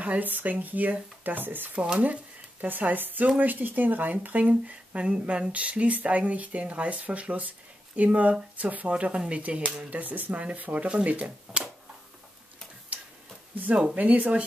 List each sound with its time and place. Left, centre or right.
0.0 s speech: right
1.8 s speech: right
8.9 s speech: centre
9.8 s speech: right
13.9 s speech: right